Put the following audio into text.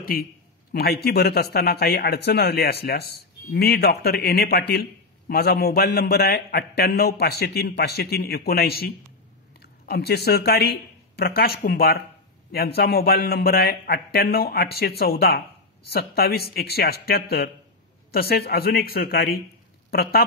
ती माहिती भरत असताना काही अडचण आली असल्यास मी doctor NA Patil, माझा मोबाईल नंबर आहे 9850350379. आमचे सहकारी प्रकाश कुंभार यांचा मोबाईल नंबर आहे 9881427178. तसेच अजून एक सहकारी प्रताप.